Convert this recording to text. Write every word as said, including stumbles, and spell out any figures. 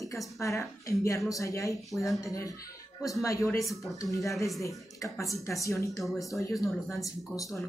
Para enviarlos allá y puedan tener pues mayores oportunidades de capacitación y todo esto. Ellos nos los dan sin costo alguno.